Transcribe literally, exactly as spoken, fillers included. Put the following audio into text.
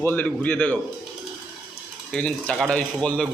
সুবল একটু ঘুরিয়ে দেখাবো। দেখেছেন চাকাটা ওই সুবল।